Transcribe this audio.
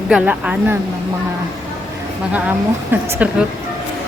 Galaanan ng mga amo. Charot.